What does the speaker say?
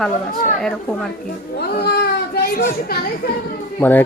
ভালোবাসে, এরকম আর কি। মানে।